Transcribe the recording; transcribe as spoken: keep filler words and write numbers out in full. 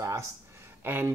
Fast. And